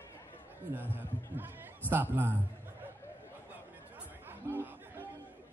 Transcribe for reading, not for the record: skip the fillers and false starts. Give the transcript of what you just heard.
You're not happy. Stop lying.